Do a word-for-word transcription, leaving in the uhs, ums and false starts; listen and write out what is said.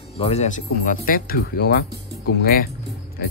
Rồi bây giờ em sẽ cùng test thử cho các bác cùng nghe. Đấy.